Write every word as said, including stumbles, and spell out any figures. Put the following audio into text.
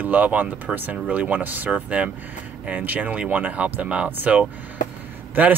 Love on the person, really want to serve them, and genuinely want to help them out. So that is